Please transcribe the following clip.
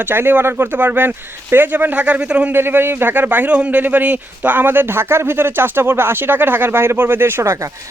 চাইলেই অর্ডার করতে পারবেন। পেয়ে যাবেন ঢাকার ভিতরে হোম ডেলিভারি, ঢাকার বাইরেও হোম ডেলিভারি। তো আমাদের ঢাকার ভিতরে চার্জটা পড়বে 80 টাকা, ঢাকার বাইরে পড়বে 150 টাকা।